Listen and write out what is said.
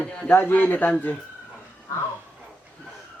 दाजी येईल आमचे.